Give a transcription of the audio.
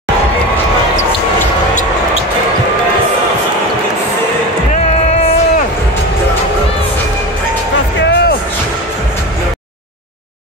Yeah! Let's go!